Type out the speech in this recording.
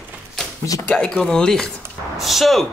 Moet je kijken wat een licht. Zo!